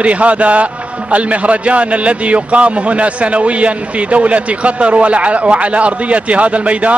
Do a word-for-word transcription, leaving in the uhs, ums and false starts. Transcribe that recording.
هذا المهرجان الذي يقام هنا سنويا في دولة قطر وعلى أرضية هذا الميدان.